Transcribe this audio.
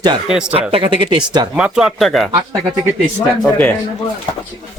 Tester. 8 টাকা থেকে tester. মাত্র 8 টাকা। 8 টাকা থেকে টেস্টার। ওকে।